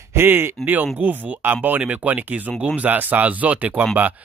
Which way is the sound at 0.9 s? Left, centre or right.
Right.